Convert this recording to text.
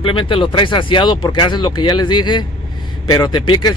Simplemente lo traes saciado porque haces lo que ya les dije, pero te pica el